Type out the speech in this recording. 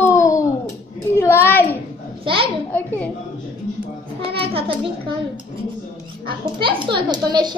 Slime. Sério? Aqui. Caraca, ela tá brincando. A culpa é sua que eu tô mexendo.